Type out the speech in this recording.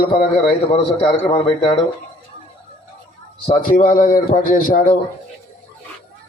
పరంగా రైతు భరోసా కార్యక్రమాలు పెట్టాడు, సచివాలయాలు ఏర్పాటు చేశాడు.